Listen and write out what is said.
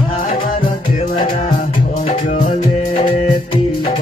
हमर देवरा हो जलेबी।